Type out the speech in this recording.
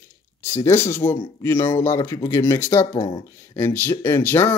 See, this is what, you know, a lot of people get mixed up on. And John